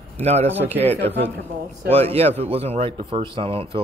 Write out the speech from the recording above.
No, that's okay. Feel comfortable. So. Well, yeah, if it wasn't right the first time, I don't feel